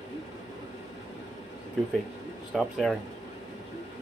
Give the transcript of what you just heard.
Goofy, stop staring.